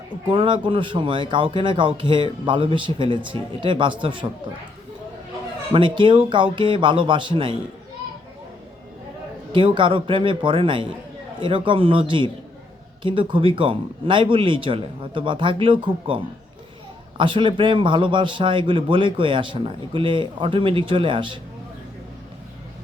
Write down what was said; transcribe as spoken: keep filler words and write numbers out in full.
কোনো না কোনো সময় কাউকে না কাউকে ভালোবেসে ফেলেছি, এটাই বাস্তব সত্য। মানে কেউ কাউকে ভালোবাসে নাই, কেউ কারো প্রেমে পড়ে নাই, এরকম নজির কিন্তু খুবই কম, নাই বললেই চলে, হয়তো বা থাকলেও খুব কম। আসলে প্রেম ভালোবাসা এগুলি বলে কয়ে আসে না, এগুলি অটোমেটিক চলে আসে।